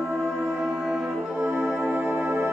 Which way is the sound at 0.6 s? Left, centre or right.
Centre.